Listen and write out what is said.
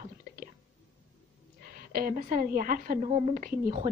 حضرتك يعني. مثلا هي عارفة ان هو ممكن يخونها.